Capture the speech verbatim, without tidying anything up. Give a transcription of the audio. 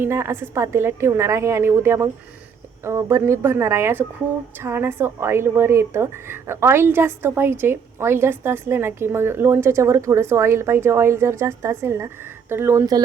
ना असंच पातेल्यात ठेवणार आहे आणि उद्या मग बरणीत भरणार आहे. असं खूप छान असं ऑइल वर येतं. ऑइल जास्त पाहिजे. ऑइल जास्त असलं ना की मग लोणच्याच्या वर थोडंसं ऑइल पाहिजे. ऑइल जर जास्त असेल ना तर लोणचं.